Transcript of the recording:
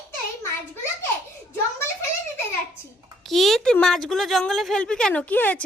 তো এই মাছগুলোকে জঙ্গলে ফেলে দিতে যাচ্ছি। কি, তুই মাছগুলো জঙ্গলে ফেলবি কেন? কি হয়েছে?